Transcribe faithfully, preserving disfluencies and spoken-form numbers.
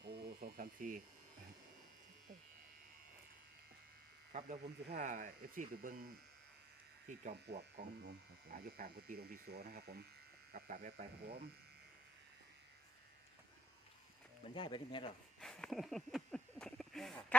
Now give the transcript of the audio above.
โอ้สองสามสี่ ครับเดี๋ยวผมจะพา FC ไปเบิ่ง ที่จอมปลวกของ ครับผมครับผม อายุขางกุฏิหลวงพี่โสนะครับผมครับตามแวะไปครับผม บรรยายไปที่แม่หรอ